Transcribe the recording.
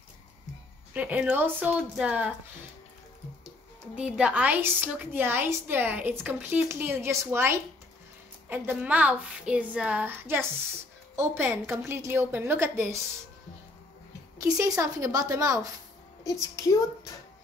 And also the eyes, look at the eyes there. It's completely just white, and the mouth is just open, completely open. Look at this. Can you say something about the mouth? It's cute.